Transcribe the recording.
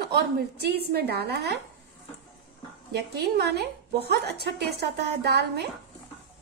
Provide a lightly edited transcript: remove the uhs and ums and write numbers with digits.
और मिर्ची इसमें डाला है। यकीन माने बहुत अच्छा टेस्ट आता है दाल में।